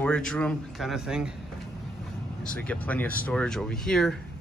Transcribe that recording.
Storage room kind of thing. So you get plenty of storage over here.